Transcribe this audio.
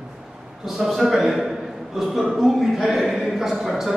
तो सबसे पहले दोस्तों 2 मिथाइल एनिलीन का स्ट्रक्चर।